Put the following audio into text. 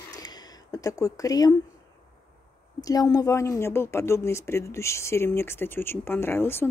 Вот такой крем для умывания. У меня был подобный из предыдущей серии. Мне, кстати, очень понравился. Он.